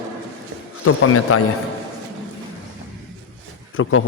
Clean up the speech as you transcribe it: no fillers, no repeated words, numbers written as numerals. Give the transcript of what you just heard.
Хто пам'ятає? Про кого?